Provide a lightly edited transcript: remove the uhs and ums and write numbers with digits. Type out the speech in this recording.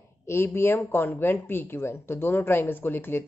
ABM congruent PQN। तो दोनों triangles को लिख लेते।